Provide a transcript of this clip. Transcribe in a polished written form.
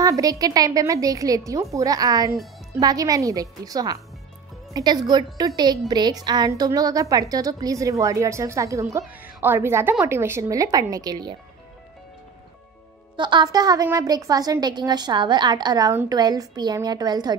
हाँ, ब्रेक के टाइम पे मैं देख लेती हूँ पूरा एंड बाकी मैं नहीं देखती। सो हाँ, it is good to take breaks and तुम लोग अगर पढ़ते हो तो please reward yourself ताकि तुमको और भी ज़्यादा मोटिवेशन मिले पढ़ने के लिए। तो after having my breakfast and taking a shower at around 12 PM या 12:30।